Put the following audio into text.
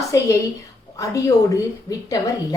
ஆசையை அடியோடு விட்டவர்.